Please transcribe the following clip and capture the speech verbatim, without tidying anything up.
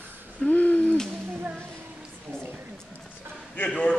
Yeah, Dork.